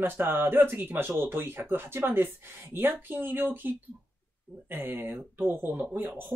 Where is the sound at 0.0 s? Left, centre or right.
Right.